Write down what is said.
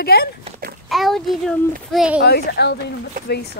Again? LD number 3. Oh, he's at LD number 3, so.